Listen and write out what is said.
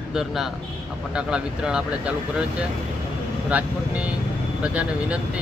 દરના આ ફટાકડા વિતરણ આપણે ચાલુ કરેલ છે. રાજકોટની પ્રજાને વિનંતી.